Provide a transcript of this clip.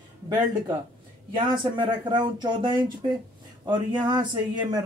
Belt का। यहाँ से मैं रख रहा हूँ 14 इंच पे और यहाँ से ये मैं